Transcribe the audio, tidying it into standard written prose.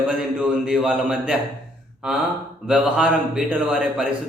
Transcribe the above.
దెబ్బతింటూ ఉంది. వాళ్ళ మధ్య వ్యవహారం బీటలు వారే పరిస్థితి.